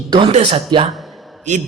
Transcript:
ಇದೊಂದೇ ಸತ್ಯ. ಈ.